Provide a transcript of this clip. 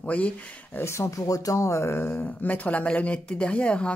Vous voyez, sans pour autant mettre la malhonnêteté derrière, hein.